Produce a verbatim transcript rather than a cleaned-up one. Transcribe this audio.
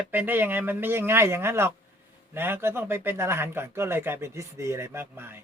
เป็นได้ยังไงมันไม่ใช่ง่ายอย่างนั้นหรอก นะก็ต้องไปเป็นอรหันต์ก่อนก็เลยกลายเป็นทฤษฎีอะไรมากมาย